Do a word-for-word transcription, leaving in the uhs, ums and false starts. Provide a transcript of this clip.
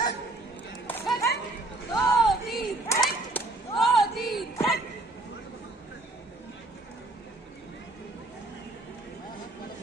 दो तीन, दो तीन।